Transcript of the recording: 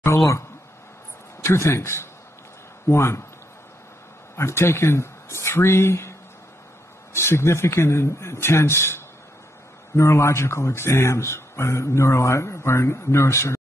So look, two things. One, I've taken three significant and intense neurological exams by a neurosurgeon.